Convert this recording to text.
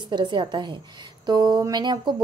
इस तरह से आता है। तो मैंने आपको।